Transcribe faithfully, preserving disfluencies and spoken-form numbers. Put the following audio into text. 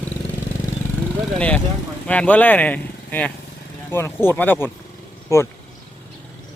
นี่แม่นเบิดเลยนี่เนี่ย พุ่นขูดมาแต่พุ่น พุ่น